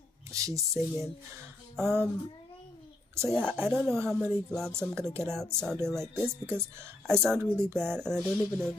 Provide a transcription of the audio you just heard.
She's singing. So yeah, I don't know how many vlogs I'm gonna get out sounding like this because I sound really bad and I don't even know if